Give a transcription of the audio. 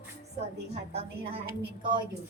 สวัสดีค่ะ ตอนนี้นะคะแอดมินก็อยู่